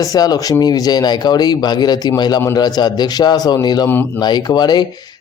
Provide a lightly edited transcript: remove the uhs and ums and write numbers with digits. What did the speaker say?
लक्ष्मी विजय नायकवडी, भागीरथी महिला मंडळाच्या अध्यक्षा सौ नीलम नाईकवाडे.